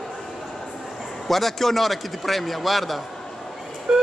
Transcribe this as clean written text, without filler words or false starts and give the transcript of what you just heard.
Guarda che onore che ti premia, guarda.